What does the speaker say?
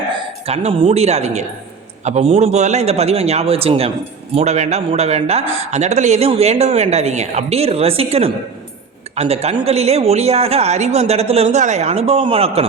கண்ணை மூடிடாதீங்க. அப்போ மூடும் போதெல்லாம் இந்த பதிவை ஞாபகம் வச்சுங்க. மூட வேண்டாம், மூட வேண்டாம். அந்த இடத்துல எதுவும் வேண்டவும் வேண்டாதீங்க. அப்படியே ரசிக்கணும். அந்த கண்களிலே ஒளியாக அறிவு அந்த இடத்துல இருந்து அதை அனுபவமாக்கணும்.